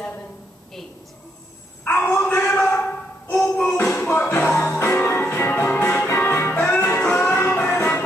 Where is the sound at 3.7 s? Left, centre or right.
Left.